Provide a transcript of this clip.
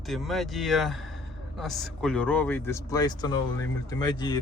Мультимедіа. У нас кольоровий дисплей встановлений, мультимедії.